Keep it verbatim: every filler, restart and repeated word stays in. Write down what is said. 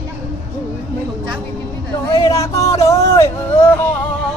Đôi là có đôi ở họ.